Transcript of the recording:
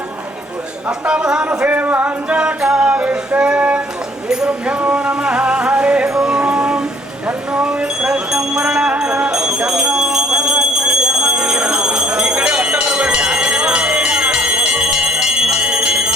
ಅಷ್ಟಾವಧಾನ ಸೇವಾಂಚ ಕಾರಿಷ್ಯೆ. ಶ್ರೀ ಗುರುಭ್ಯೋ ನಮಃ. ಹರಿ ಓಂ. ತನ್ನೋ ವಿಪ್ರಶಂ ವರುಣಃ ತನ್ನೋ. ಈ ಕಡೆ ಒಟ್ಟ.